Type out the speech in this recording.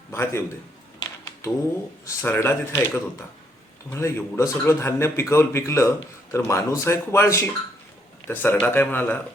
भात येऊ दे. तो सरडा तिथे ऐकत होता. तो म्हणाला, एवढं सगळं धान्य पिकलं तर माणूस आहे खूप आळशी. तर सरडा काय म्हणाला?